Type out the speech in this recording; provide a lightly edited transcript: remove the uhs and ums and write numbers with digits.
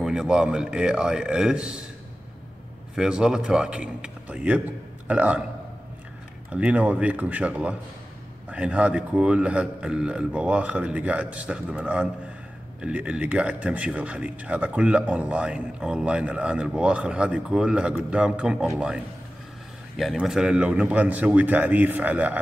نظام ال AIS Vessel Tracking. طيب، الآن خلينا اوريكم شغلة. الحين هذه كلها البواخر اللي قاعد تستخدم الآن، اللي قاعد تمشي في الخليج، هذا كله online online. الآن البواخر هذه كلها قدامكم اونلاين. يعني مثلا لو نبغى نسوي تعريف على.